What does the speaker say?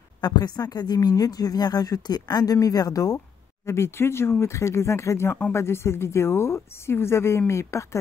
Après 5 à 10 minutes, je viens rajouter un demi-verre d'eau. D'habitude, je vous mettrai les ingrédients en bas de cette vidéo. Si vous avez aimé, partagez.